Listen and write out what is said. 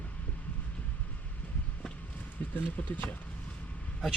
І ти не потече.